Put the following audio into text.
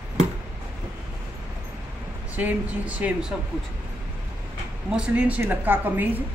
Same चीज, same सब कुछ। मसलिन सिल्क का कमीज।